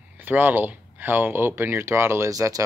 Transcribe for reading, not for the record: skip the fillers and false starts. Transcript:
Throttle, how open your throttle is, that's